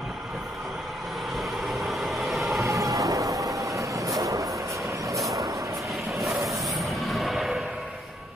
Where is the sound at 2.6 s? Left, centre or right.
Right.